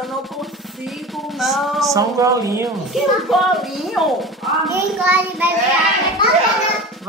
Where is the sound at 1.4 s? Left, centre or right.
Centre.